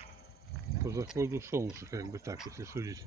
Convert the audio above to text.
По заходу солнца, как бы так, если судить.